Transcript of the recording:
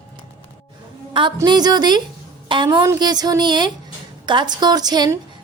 আপনি যদি এমন কিছু নিয়ে কাজ করছেন।